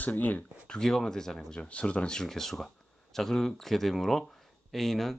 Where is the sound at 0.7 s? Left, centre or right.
Centre.